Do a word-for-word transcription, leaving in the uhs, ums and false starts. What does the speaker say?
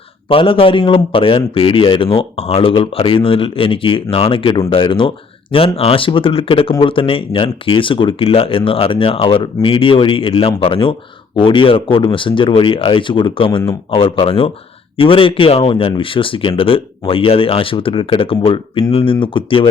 പല കാര്യങ്ങളും പറയാൻ പേടിയായിരുന്നു. ആളുകൾ അറിയുന്നതിൽ എനിക്ക് നാണക്കേടുണ്ടായിരുന്നു. ഞാൻ ആശുപത്രിയിൽ കിടക്കുമ്പോൾ തന്നെ ഞാൻ കേസ് കൊടുക്കില്ല എന്ന് അറിഞ്ഞ അവർ മീഡിയ വഴി എല്ലാം പറഞ്ഞു. ഓഡിയോ റെക്കോർഡ് മെസ്സഞ്ചർ വഴി അയച്ചു കൊടുക്കാമെന്നും അവർ പറഞ്ഞു. ഇവരെയൊക്കെയാണോ ഞാൻ വിശ്വസിക്കേണ്ടത്? വയ്യാതെ ആശുപത്രിയിൽ കിടക്കുമ്പോൾ പിന്നിൽ നിന്ന് കുത്തിയവ.